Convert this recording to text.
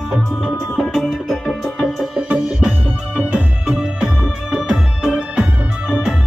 (no speech)